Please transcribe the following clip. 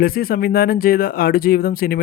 ബ്ലെസി സംവിധാനം ചെയ്ത ആടുജീവിതം സിനിമ.